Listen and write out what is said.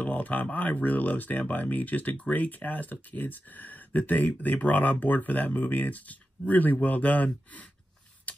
Of all time. I really love Stand By Me. Just a great cast of kids that they brought on board for that movie. And it's really well done.